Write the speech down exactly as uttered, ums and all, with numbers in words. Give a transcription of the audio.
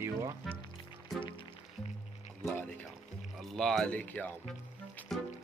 أيوه، الله عليك يا عم، الله عليك يا عم.